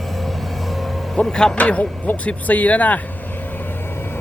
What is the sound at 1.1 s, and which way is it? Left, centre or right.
Speech, centre.